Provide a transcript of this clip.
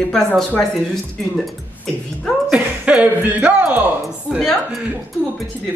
N'est pas un choix, c'est juste une évidence. Évidence. Ou bien, pour tous vos petits défauts.